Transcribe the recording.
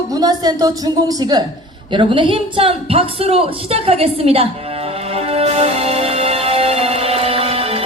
문화센터 준공식을 여러분의 힘찬 박수로 시작하겠습니다.